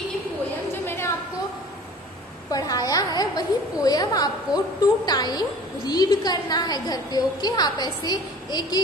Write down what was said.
ये पोयम जो मैंने आपको पढ़ाया है वही पोयम आपको 2 टाइम रीड करना है घर पे। ओके, आप ऐसे एक एक।